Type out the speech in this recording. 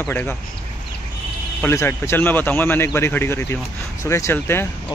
पड़ेगा पल्ली साइड पे। चल मैं बताऊंगा, मैंने एक बार ही खड़ी करी थी वहाँ। सो गाइस चलते हैं।